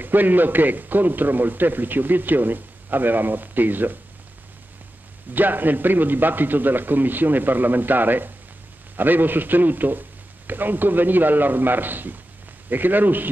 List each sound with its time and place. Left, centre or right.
0.0 s a man's voice: right
5.3 s a man's voice: right